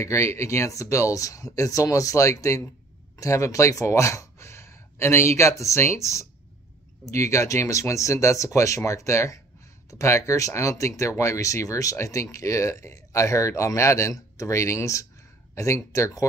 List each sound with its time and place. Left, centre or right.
0.0 s speech: left